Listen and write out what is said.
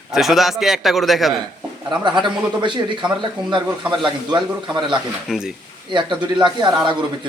তো শুধু আজকে একটা করে দেখাবেন? হ্যাঁ। আর আমরা হাটে মূলত বেশি এটি খামারে লাগে, কুমনার গরু খামারে লাগে, দোয়াল গরু খামারে লাগে না। জি। এই একটা দুটি লাখি আর আড়া গরু বিক্রি।